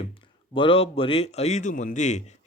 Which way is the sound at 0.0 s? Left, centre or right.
Left.